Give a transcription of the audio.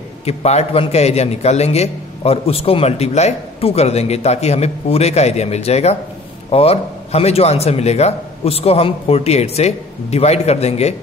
कि पार्ट 1 का एरिया निकाल लेंगे और उसको मल्टीप्लाई 2 कर देंगे ताकि हमें पूरे का एरिया मिल जाएगा, और हमें जो आंसर मिलेगा उसको हम 48 से डिवाइड कर देंगे।